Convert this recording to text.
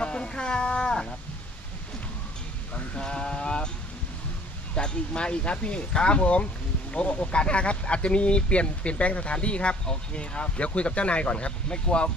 ขอบคุณค่ะ ขอบคุณครับ จัดอีกมาอีกครับพี่ ครับผมโอกาสหน้าครับ อาจจะมีเปลี่ยนแปลงสถานที่ครับ โอเคครับ เดี๋ยวคุยกับเจ้านายก่อนครับ ไม่กลัว